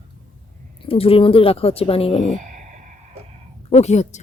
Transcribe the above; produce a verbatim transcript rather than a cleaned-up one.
ঝুড়ির মধ্যে রাখা হচ্ছে বানিয়ে বানিয়ে। ও কি হচ্ছে?